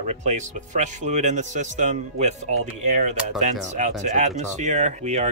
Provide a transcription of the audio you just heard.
Replaced with fresh fluid in the system with all the air that vents out to atmosphere. We are